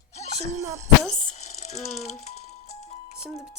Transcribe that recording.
Şimdi ne yapacağız? Şimdi bir